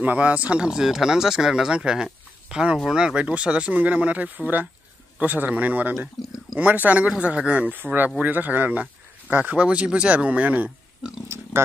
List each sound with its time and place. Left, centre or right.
0.0 s speech: centre
6.2 s speech: centre
6.5 s speech: centre
11.2 s pig: right